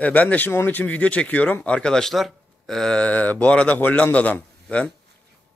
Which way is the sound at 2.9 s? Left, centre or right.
Left.